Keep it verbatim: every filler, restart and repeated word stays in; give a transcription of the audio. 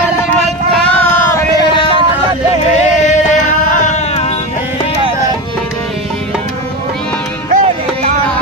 मक्का।